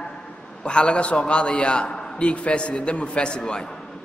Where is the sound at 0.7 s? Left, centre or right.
Centre.